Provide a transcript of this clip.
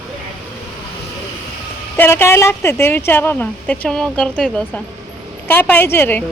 त्याला काय लागतंय ते विचारा ना, त्याच्यामुळं करतोय तसा. काय पाहिजे रे?